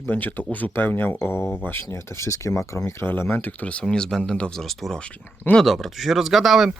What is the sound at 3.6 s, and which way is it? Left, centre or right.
Speech, left.